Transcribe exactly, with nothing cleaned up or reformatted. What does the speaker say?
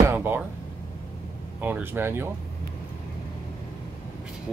Sound bar, owner's manual.